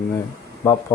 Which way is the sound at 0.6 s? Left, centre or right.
Centre.